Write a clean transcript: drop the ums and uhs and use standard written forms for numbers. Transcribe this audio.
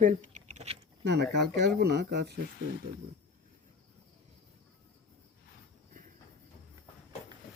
না না, কালকে আসবো না, কাজ শেষ করে তারপর।